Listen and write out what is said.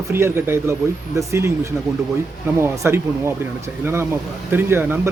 ஃப்ரீயாக இருக்க டயத்தில் போய் இந்த சீலிங் மிஷினை கொண்டு போய் நம்ம சரி பண்ணுவோம் அப்படின்னு நினச்சேன். இல்லைன்னா நம்ம தெரிஞ்ச நண்பர்.